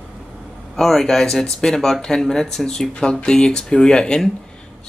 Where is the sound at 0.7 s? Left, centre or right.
Centre.